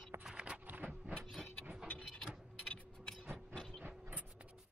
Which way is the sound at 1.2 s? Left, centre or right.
Centre.